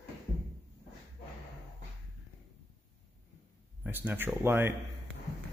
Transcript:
Nice natural light.